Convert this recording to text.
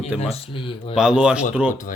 Не нашли Пало аж фотку твою.